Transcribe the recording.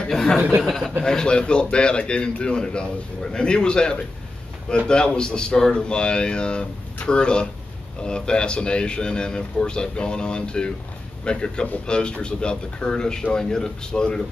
Actually, I felt bad. I gave him $200 for it, and he was happy. But that was the start of my Curta fascination, and of course I've gone on to make a couple posters about the Curta, showing it exploded.